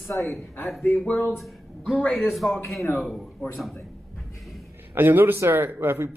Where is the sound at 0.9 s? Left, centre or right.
Centre.